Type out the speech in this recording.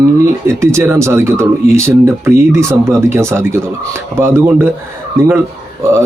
എത്തിച്ചേരാൻ സാധിക്കത്തുള്ളൂ, ഈശ്വരന്റെ പ്രീതി സമ്പാദിക്കാൻ സാധിക്കത്തുള്ളൂ. അപ്പോൾ അതുകൊണ്ട് നിങ്ങൾ